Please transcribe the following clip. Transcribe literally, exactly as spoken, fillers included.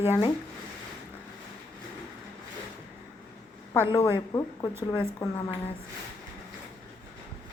కానీ పళ్ళు వైపు కుచ్చులు వేసుకుందాం అనేసి.